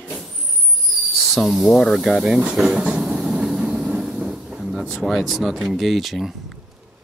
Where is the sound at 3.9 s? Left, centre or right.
Centre.